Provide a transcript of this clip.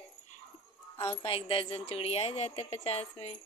और का एक दर्जन चूड़ी आ जाते 50 में।